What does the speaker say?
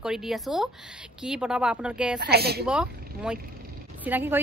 কৰি দি আছোঁ। কি বনাব আপোনালোকে চাই থাকিব, মই চিনাকি কৰি।